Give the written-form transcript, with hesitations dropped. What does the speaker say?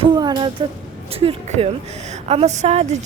Bu arada Türk'üm ama sadece.